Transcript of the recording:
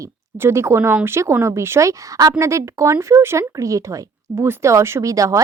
যদি কোনো অংশে কোনো বিষয় আপনাদের কনফিউশন ক্রিয়েট হয়, বুঝতে অসুবিধা হয়।